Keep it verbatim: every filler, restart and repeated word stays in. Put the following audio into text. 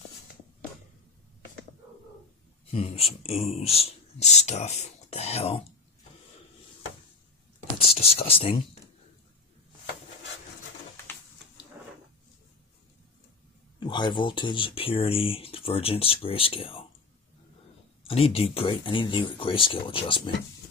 Hmm, some ooze and stuff. What the hell? That's disgusting. High voltage, purity, convergence, grayscale. I need to do great. I need to do a grayscale adjustment.